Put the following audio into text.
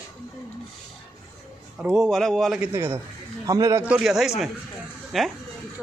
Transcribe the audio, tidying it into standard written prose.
और वो वाला कितने का था? हमने रख तो लिया था इसमें, हैं?